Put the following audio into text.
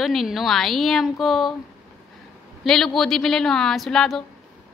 तो निन्नू आई है हमको, ले लो गोदी में ले लो, हाँ सुला दो।